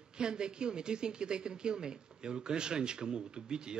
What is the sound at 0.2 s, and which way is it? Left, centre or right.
Speech, right.